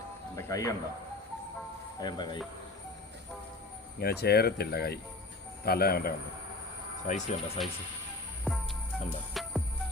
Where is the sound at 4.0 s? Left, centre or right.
Left.